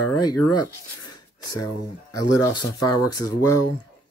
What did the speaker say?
All right, you're up. So I lit off some fireworks as well.